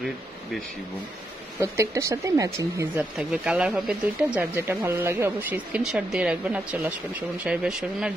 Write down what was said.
বেশি বোন। প্রত্যেকটার সাথে ম্যাচিং হিজাব থাকবে। কালার হবে দুইটা, যার যেটা ভালো লাগে অবশ্যই স্ক্রিনশট দিয়ে রাখবেন আর চলে আসবেন শোভন সাহেবের শোরুমে।